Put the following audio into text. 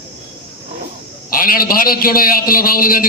ఆనాడు భారత్ జోడో యాత్రలో రాహుల్ గాంధీ.